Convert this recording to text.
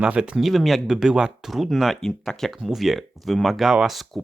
Nawet nie wiem, jakby była trudna i tak jak mówię, wymagała skupienia.